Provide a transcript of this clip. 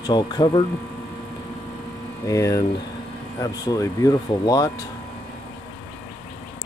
It's all covered and absolutely beautiful lot.